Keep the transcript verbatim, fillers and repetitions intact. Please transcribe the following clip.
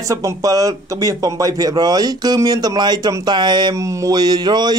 សិបប្រាំពីរក្បៀសប្រាំបីភាគរយ គឺមានតម្លៃត្រឹមតែមួយរយ។